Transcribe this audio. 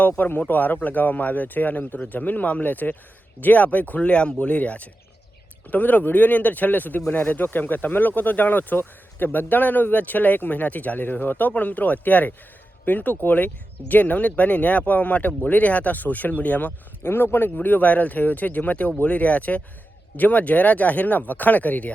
ઉપર મોટો આરોપ લગાવવામાં આવ્યો છે અને મિત્રો, જમીન મામલે છે જે આ ભાઈ ખુલ્લે આમ બોલી રહ્યા છે. તો મિત્રો, વિડીયોની અંદર છેલ્લે સુધી બનાવી રહેજો, કેમ કે તમે લોકો તો જાણો જ છો કે બગદાણાનો વિવાદ છેલ્લા એક મહિનાથી ચાલી રહ્યો હતો. પણ મિત્રો, અત્યારે પિન્ટુ કોળી જે નવનીતભાઈને ન્યાય અપાવવા માટે બોલી રહ્યા હતા સોશિયલ મીડિયામાં, એમનો પણ એક વિડીયો વાયરલ થયો છે, જેમાં તેઓ બોલી રહ્યા છે, જેમાં જયરાજ આહિરના વખાણ કરી રહ્યા.